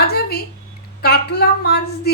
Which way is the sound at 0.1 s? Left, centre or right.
Left.